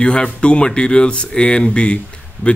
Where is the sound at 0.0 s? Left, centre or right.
Left.